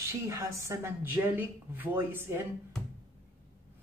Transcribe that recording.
She has an angelic voice and